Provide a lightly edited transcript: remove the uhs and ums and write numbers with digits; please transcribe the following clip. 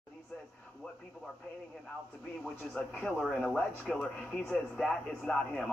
He says what people are painting him out to be, which is a killer, an alleged killer, he says that is not him.